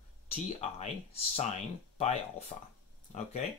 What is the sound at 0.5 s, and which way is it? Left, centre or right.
Speech, centre.